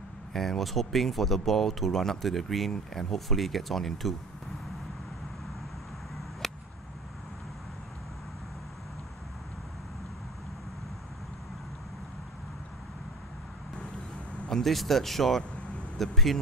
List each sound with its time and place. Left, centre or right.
0.3 s speech: centre
6.4 s a sound: centre
14.5 s speech: centre